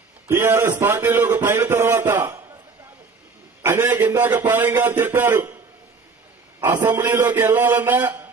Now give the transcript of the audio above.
TRS పార్టీలోకి పోయిన తర్వాత అనేక ఇందాక పాయం గారు చెప్పారు, అసెంబ్లీలోకి వెళ్లాలన్నా.